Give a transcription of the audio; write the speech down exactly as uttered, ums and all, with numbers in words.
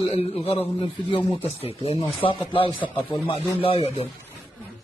الغرض من الفيديو مو تسقيط، لأنه الساقط لا يسقط والمعدوم لا يعدم.